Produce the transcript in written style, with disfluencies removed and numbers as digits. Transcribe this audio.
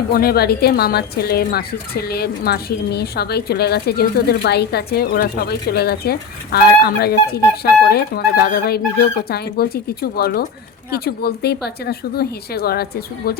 বোনের বাড়িতে মামার ছেলে, মাসির ছেলে, মাসির মেয়ে সবাই চলে গেছে, যেহেতু ওদের বাইক আছে ওরা সবাই চলে গেছে। আর আমরা যাচ্ছি রিক্সা করে। তোমাদের দাদাভাই ভিডিও করছে, আমি বলছি কিছু বলো, কিছু বলতেই পারছে না, শুধু হেসে গড়াচ্ছে। বলছে।